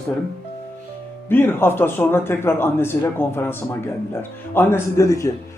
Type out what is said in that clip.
Bir hafta sonra tekrar annesiyle konferansıma geldiler. Annesi dedi ki,